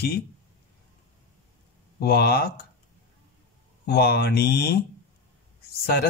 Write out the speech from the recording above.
Walk, Vani.